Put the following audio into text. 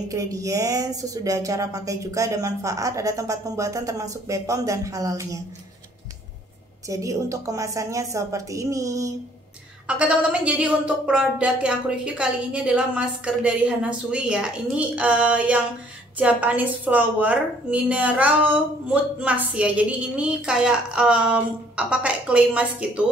Ingredients, terus sudah cara pakai juga, ada manfaat, ada tempat pembuatan termasuk BPOM dan halalnya. Jadi untuk kemasannya seperti ini. Oke teman-teman, jadi untuk produk yang aku review kali ini adalah masker dari Hanasui ya. Ini yang Japanese Flower Mineral Mud Mask ya. Jadi ini kayak kayak clay mask gitu.